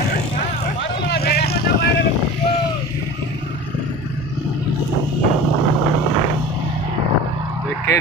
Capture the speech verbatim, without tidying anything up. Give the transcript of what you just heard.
देखे।